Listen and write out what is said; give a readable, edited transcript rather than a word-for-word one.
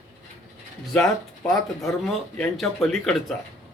जात पात धर्म यांच्या पलीकडचा.